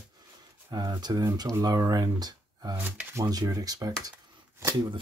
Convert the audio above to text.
to them sort of lower end ones you would expect. See what the